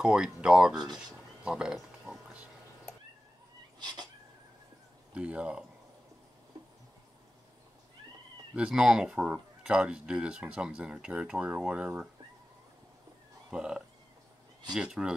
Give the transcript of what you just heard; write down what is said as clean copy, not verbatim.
Coyte doggers. My bad. Focus. It's normal for coyotes to do this when something's in their territory or whatever, but it gets really